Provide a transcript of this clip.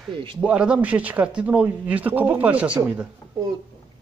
Değişti. Bu aradan bir şey çıkarttıydın, o yırtık kopuk parçası yok, mıydı? O.